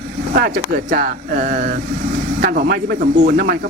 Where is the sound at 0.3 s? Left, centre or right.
Right.